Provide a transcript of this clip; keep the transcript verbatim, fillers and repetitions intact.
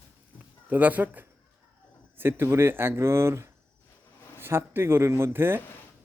তো দর্শক, চিত্তপুরী অ্যাগ্রোর সাতটি গরুর মধ্যে।